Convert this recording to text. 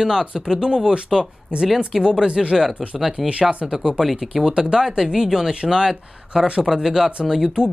Придумываю, что Зеленский в образе жертвы, что, знаете, несчастный такой политик. И вот тогда это видео начинает хорошо продвигаться на YouTube.